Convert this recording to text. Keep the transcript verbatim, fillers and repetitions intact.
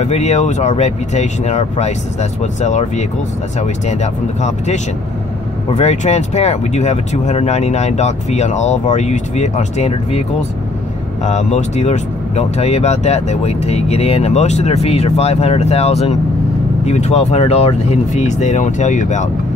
Our videos, our reputation, and our prices. That's what sell our vehicles. That's how we stand out from the competition. We're very transparent. We do have a two hundred ninety-nine doc fee on all of our used ve- our standard vehicles. Uh, most dealers don't tell you about that. They wait until you get in, and most of their fees are five hundred dollars, a thousand dollars, even twelve hundred dollars in hidden fees they don't tell you about.